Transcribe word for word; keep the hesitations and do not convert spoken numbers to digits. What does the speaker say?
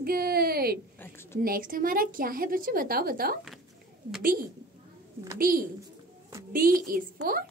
Good. Next हमारा क्या है बच्चों, बताओ बताओ। D D D is for.